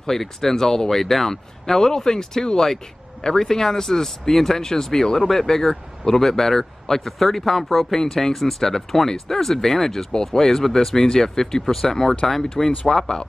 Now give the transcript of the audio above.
Plate extends all the way down. Now little things too, like everything on this is, the intention is to be a little bit bigger, a little bit better, like the 30-pound propane tanks instead of 20s. There's advantages both ways, but this means you have 50% more time between swap outs.